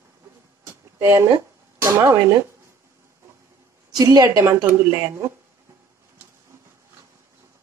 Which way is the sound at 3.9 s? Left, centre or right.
Right.